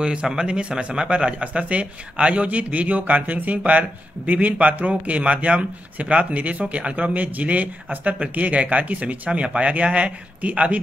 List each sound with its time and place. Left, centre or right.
0.0 s a man's voice: centre